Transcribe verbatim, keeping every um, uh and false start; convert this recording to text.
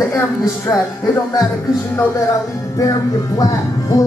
The area strap. It don't matter cause you know that I leave the barrier black. Blue.